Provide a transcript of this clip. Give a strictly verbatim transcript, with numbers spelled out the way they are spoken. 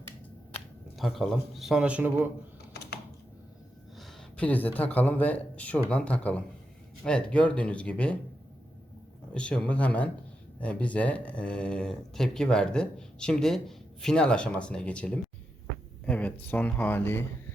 Takalım. Sonra şunu bu prize takalım ve şuradan takalım. Evet, gördüğünüz gibi ışığımız hemen e, bize e, tepki verdi. Şimdi final aşamasına geçelim. Evet, son hali.